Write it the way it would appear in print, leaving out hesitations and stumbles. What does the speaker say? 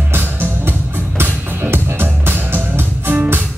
(no speech)